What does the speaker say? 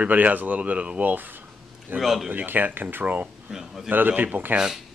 Everybody has a little bit of a wolf. We all do. You can't control. Yeah, I think that other people can't.